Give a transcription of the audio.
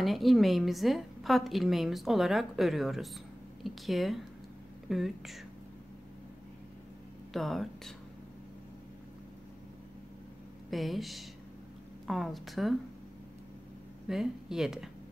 İlmeğimizi pat ilmeğimiz olarak örüyoruz. 2, 3, 4, 5, 6 ve 7.